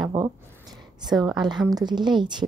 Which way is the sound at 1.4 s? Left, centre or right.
Centre.